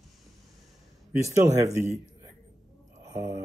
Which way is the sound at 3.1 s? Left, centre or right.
Centre.